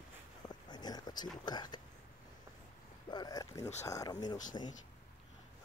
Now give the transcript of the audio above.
Hogy menjenek a cirukák. Már lehet -3, -4.